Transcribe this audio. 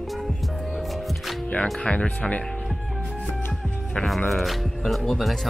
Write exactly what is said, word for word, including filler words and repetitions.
给俺看一对项链，非常的。本来我本来想。